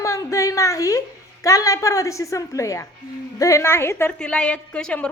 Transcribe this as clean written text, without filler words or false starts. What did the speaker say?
मग दही नाही, काल नाही परवा दिवशी संपलं या दही नाही, तर तिला एक 100.